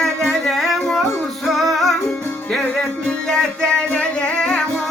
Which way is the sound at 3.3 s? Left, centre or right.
Centre.